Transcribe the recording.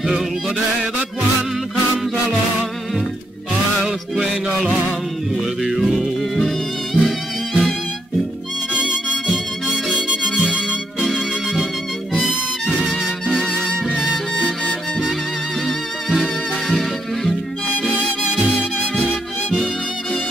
Till the day that one comes along, I'll string along with you.